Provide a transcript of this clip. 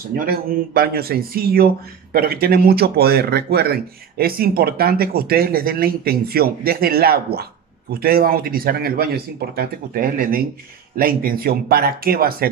Señores, un baño sencillo, pero que tiene mucho poder. Recuerden, es importante que ustedes les den la intención desde el agua que ustedes van a utilizar en el baño. Es importante que ustedes le den la intención. ¿Para qué va a ser?